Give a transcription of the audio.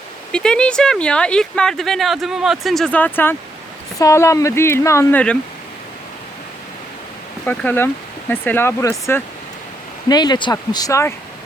Bir deneyeceğim ya. İlk merdivene adımımı atınca zaten sağlam mı değil mi anlarım. Bakalım mesela burası neyle çakmışlar?